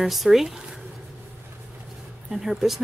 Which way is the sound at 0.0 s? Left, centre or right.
Centre.